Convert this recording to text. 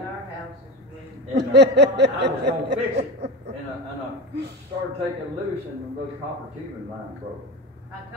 Our house is And I was gonna fix it, and I started taking it loose, and those copper tubing line broke. I